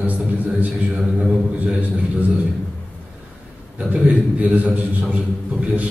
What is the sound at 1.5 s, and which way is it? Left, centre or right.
Speech, right.